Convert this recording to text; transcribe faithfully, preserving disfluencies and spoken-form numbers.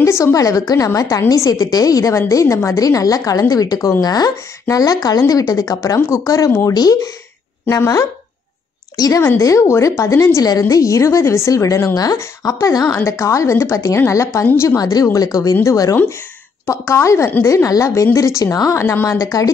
ரெண்டு சொம்பு அளவுக்கு நம்ம தண்ணி சேர்த்துட்டு இதை வந்து இந்த மாதிரி நல்லா கலந்து விட்டுக்கோங்க. நல்லா கலந்து விட்டதுக்கப்புறம் குக்கரை மூடி நம்ம இதை வந்து ஒரு பதினஞ்சுலேருந்து இருபது விசில் விடணுங்க. அப்போ தான் அந்த கால் வந்து பார்த்திங்கன்னா நல்லா பஞ்சு மாதிரி உங்களுக்கு வெந்து வரும். கால் வந்து நல்லா வெந்துருச்சுன்னா நம்ம அந்த கடி